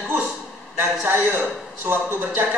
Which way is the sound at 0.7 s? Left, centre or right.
Right.